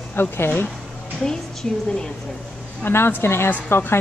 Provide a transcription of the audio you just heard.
Okay. Please choose an answer. And now it's going to ask all kinds.